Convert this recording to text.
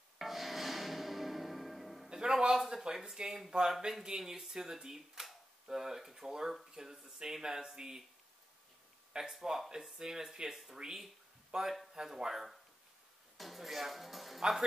It's been a while since I played this game, but I've been getting used to the controller, because it's the same as the Xbox, it's the same as PS3, but has a wire. So yeah, I'm pretty